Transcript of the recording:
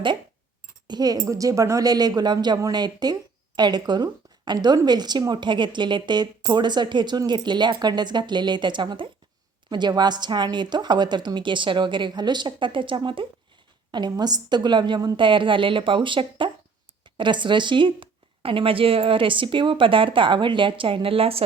हे जे बनवलेले गुलाबजामुन आहेत ते ॲड करू. आणि 2 वेलची मोठ्या घेतलेले, ते थोडंसं ठेचून घेतलेले, अखंडच घातलेले आहे त्याच्यामध्ये, म्हणजे वास छान येतो. हवं तर तुम्ही केशर वगैरे घालू शकता त्याच्यामध्ये. आणि मस्त गुलाबजामुन तयार झालेले पाहू शकता, रसरशीत. आणि माझे रेसिपी व पदार्थ आवडल्या चॅनलला.